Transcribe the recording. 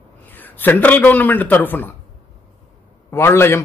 central government తరఫున వాళ్ళ